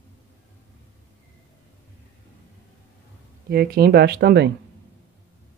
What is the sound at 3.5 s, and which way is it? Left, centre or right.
Speech, right.